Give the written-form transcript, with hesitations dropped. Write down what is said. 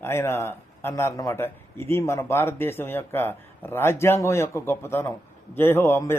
ఆయన అన్నారన్నమాట. ఇది మన భారతదేశం యొక్క రాజ్యాంగం యొక్క గొప్పతనం. జై హో అంబేద్కర్.